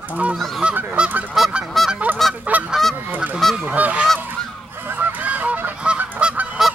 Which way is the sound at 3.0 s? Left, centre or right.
Right.